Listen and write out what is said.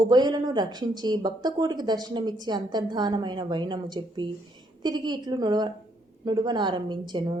ఉభయులను రక్షించి భక్తకోటికి దర్శనమిచ్చి అంతర్ధానమైన వైనము చెప్పి తిరిగి ఇట్లు నుడవనారంభించెను.